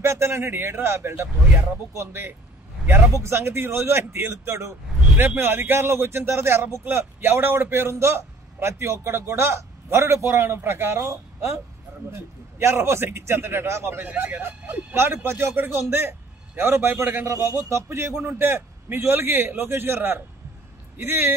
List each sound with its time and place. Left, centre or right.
0.0 s a man's voice: right
17.3 s a man's voice: right